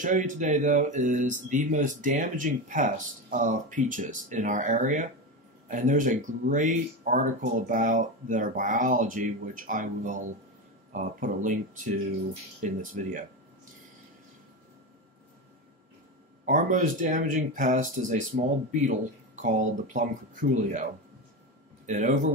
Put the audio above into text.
Show you today, though, is the most damaging pest of peaches in our area. And there's a great article about their biology, which I will put a link to in this video. Our most damaging pest is a small beetle called the plum curculio. It